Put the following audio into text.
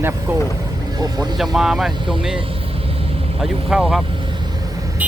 แนปโก้โอ้ฝนจะมาไหมช่วงนี้ พายุเข้าครับ